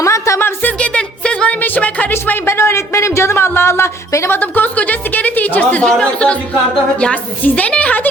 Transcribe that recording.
Tamam, siz gidin. Siz benim işime karışmayın. Ben öğretmenim canım, Allah Allah. Benim adım koskoca Scary Teacher. Tamam, Siz bilmiyor musunuz? bardaklar yukarıda, hadi. Ya size ne? Hadi.